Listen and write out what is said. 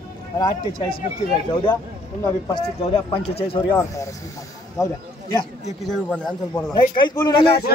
अरे 48 35 जाऊ द्या, तुम्हाला बी 35 जाऊ द्या, 45 वर यावर करा, जाऊ द्या या. 41 रुपये अंचल बरोबर. नाही, काहीच बोलू नका.